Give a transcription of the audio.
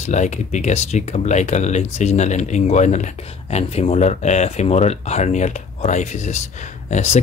Like epigastric, umbilical, incisional and inguinal and femoral hernial orifices.